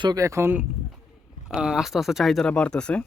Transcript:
দর্শক, এখন আস্তে আস্তে চাহিদাটা বাড়তেছে।